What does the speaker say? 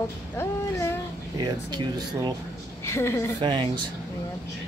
Hola. He had the cutest little fangs. Yep.